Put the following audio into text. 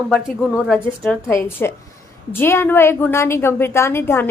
નંબરથી ગુનો રજીસ્ટર થયેલ છે. જે અન્વયે ગુનાની ગંભીરતાને ધ્યાને.